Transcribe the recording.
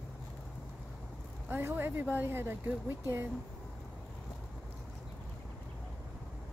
I hope everybody had a good weekend.